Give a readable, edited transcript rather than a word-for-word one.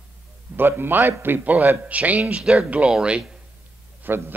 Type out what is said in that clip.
But my people have changed their glory for